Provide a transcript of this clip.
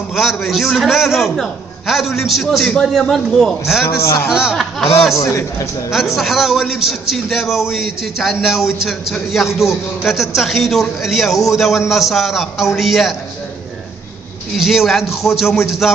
مغاربة يجيو لبلادهم. هادو اللي مشتين. واسبانيا ما نبغوها. هذا الصحراء هاد الصحراء هو اللي مشتين دابا ويتعناو وياخذوا. لا تتخذوا اليهود والنصارى أولياء، يجيو عند خوتهم.